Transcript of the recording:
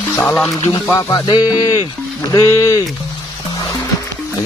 Salam jumpa Pak D, Bu D.